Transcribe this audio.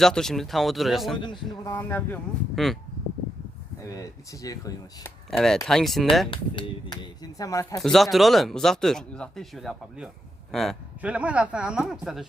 Uzak dur şimdi, tam orada duracaksın. Ne koyduğunu şimdi buradan anlayabiliyor musun? Hı. Evet, içeceği koymuş. Evet, hangisinde? Sevdiği. Şimdi sen bana ters Uzak dur oğlum, uzak dur. Uzak değil, şöyle yapabiliyor. He. Şöyle ama zaten anlamıyorum ki zaten.